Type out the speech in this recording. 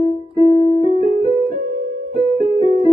(no speech)